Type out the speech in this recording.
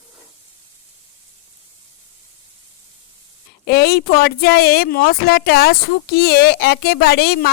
এই পর্যায়ে মশলাটা শুকিয়ে একেবারেই